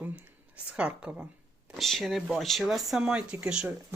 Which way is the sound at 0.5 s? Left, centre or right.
Centre.